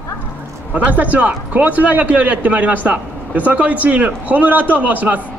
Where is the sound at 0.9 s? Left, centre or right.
Right.